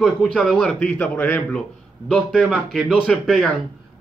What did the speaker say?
Escucha de un artista, por ejemplo, dos temas que no se pegan.